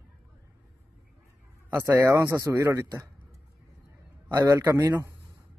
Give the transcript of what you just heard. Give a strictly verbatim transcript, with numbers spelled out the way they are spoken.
Hasta allá vamos a subir ahorita. Ahí va el camino.